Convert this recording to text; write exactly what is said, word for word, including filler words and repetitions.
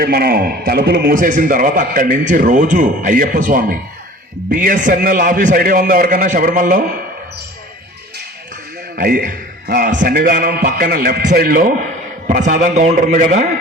మనం తలుపులు మూసేసిన తర్వాత అక్కడి నుంచి రోజు అయ్యప్ప స్వామి. BSNL office idea ఉందా ఎవరికన్నా శబరిమలలో? అయ్య ఆ, సన్నిధానం పక్కన లెఫ్ట్ సైడ్ లో ప్రసాదం కౌంటర్ ఉంది కదా.